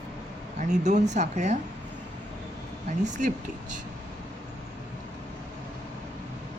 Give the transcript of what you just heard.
आणि 2 साखळ्या आणि स्लिप स्टिच.